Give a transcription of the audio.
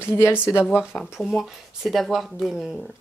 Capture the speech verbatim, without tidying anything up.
L'idéal, c'est d'avoir, enfin pour moi, c'est d'avoir des,